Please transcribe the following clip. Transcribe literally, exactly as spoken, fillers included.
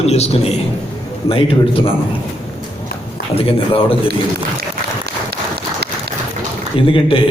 చేసుకుని నైట్ పెడుతున్నాను, అందుకని నేను రావడం జరిగింది. ఎందుకంటే.